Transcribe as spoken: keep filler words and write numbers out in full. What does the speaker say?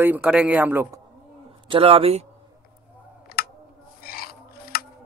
करेंगे हम लोग। चलो अभी।